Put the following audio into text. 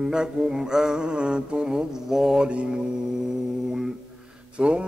أَنتُمُ الظَّالِمُونَ.